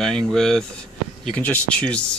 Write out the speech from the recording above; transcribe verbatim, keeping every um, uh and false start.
Going with, you can just choose.